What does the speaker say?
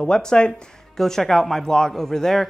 website. Go check out my blog over there.